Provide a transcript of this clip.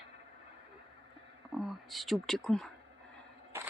О, з чубчиком.